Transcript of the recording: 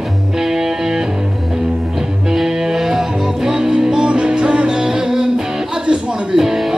Well, the world keep on turning. I just want to be.